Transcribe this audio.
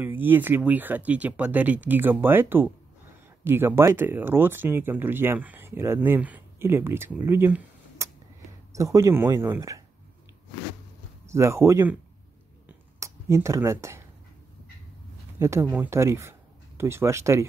Если вы хотите подарить гигабайты родственникам, друзьям и родным или близким людям, заходим в мой номер. Заходим в интернет. Это мой тариф, то есть ваш тариф.